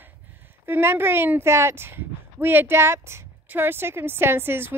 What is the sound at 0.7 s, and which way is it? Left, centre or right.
Speech, right.